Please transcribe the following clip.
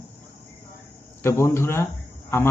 তো বন্ধুরা, আমার।